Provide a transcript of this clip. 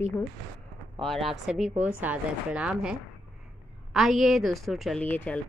हूँ और आप सभी को सादर प्रणाम है। आइए दोस्तों, चलिए चलते।